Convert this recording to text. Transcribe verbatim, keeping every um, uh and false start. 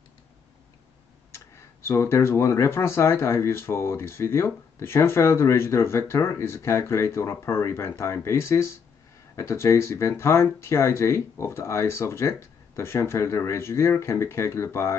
So there's one reference site I have used for this video. The Schoenfeld residual vector is calculated on a per event time basis. At the jth event time, T I J of the I subject, the Schoenfeld residual can be calculated by